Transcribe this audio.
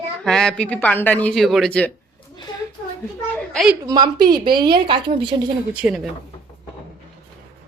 হ্যাঁ, পিপি পানটা নিয়ে শুয়ে পড়েছে। এই মাম্পি বেরিয়ে আয়, কাকিমা বিছানা টিছানা গুছিয়ে নেবে।